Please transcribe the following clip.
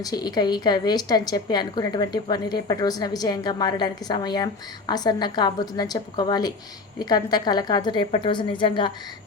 ఇక వేస్ట్ అని చెప్పి అనుకున్నటువంటి పని రేపటి రోజున విజయంగా మారడానికి సమయం ఆసన్న కాబోతుందని చెప్పుకోవాలి. ఇది కంత కల కాదు. రేపటి రోజు నిజంగా.